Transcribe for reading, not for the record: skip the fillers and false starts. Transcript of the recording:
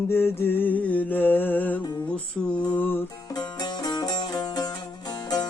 Dediler ulusun.